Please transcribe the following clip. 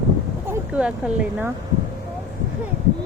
ไม่กลัวคนเลยเนาะ